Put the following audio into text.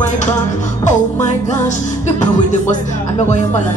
Right back. Oh my gosh, people with the most. I'm not going to follow.